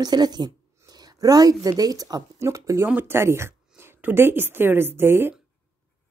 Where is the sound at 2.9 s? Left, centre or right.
Right.